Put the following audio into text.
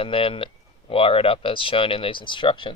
And then wire it up as shown in these instructions.